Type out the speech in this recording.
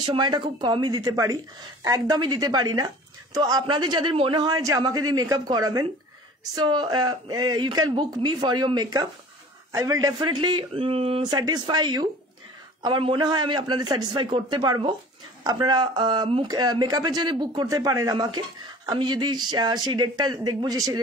সময়টা খুব কমই দিতে পারি, একদমই দিতে পারি না। তো আপনাদের যাদের মনে হয় যে আমাকে দিয়ে মেকআপ করাবেন, so you can book me for your makeup. I will definitely satisfy you. আমার মনে হয় আমি আপনাদের স্যাটিসফাই করতে পারবো। আপনারা মেকআপের জন্য বুক করতে পারেন আমাকে। আমি যদি সেই ডেটটা দেখবো যে সেই।